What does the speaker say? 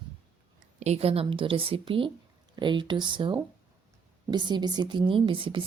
ಈಗ ನಮ್ಮದು recipe ready to serve. ಬಿಸಿ ಬಿಸಿ ತಿನ್ನಿ, ಬಿಸಿ ಬಿಸಿ.